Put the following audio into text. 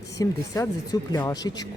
70 за цю пляшечку.